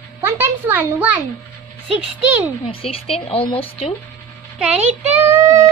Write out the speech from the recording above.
1 times 1, 1. 16. 16, almost 2. 22.